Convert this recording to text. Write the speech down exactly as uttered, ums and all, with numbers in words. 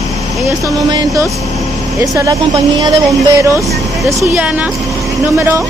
En estos momentos está la compañía de bomberos de Sullana, número.